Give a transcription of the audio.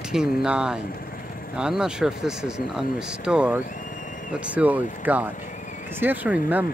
1909. Now, I'm not sure if this is an unrestored. Let's see what we've got. Because you have to remember,